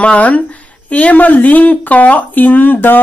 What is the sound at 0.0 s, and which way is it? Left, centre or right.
A woman's voice, left.